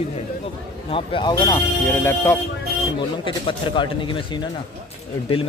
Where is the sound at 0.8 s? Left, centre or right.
Left.